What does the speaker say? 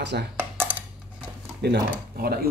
ra, nên là họ đã ưu.